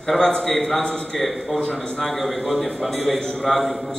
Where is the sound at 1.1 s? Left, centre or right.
Centre.